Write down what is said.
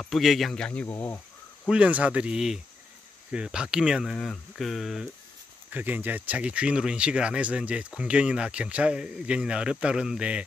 나쁘게 얘기한 게 아니고 훈련사들이 그 바뀌면은 그게 이제 자기 주인으로 인식을 안 해서 이제 군견이나 경찰견이나 어렵다 그러는데.